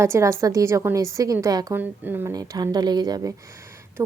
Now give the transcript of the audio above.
আছে রাস্তা দিয়ে যখন এসছে, কিন্তু এখন মানে ঠান্ডা লেগে যাবে। তো।